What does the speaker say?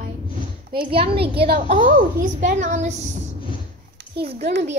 Maybe I'm gonna get up. Oh, he's been on this. He's gonna be.